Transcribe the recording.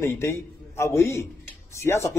Neitei akoi siasa.